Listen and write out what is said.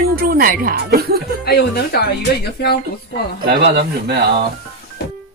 珍珠奶茶的。哎呦，能找着一个已经非常不错了。来吧，咱们准备啊。